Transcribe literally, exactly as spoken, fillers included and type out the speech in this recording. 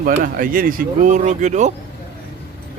Ba na? Ayan, siguro gyud oh.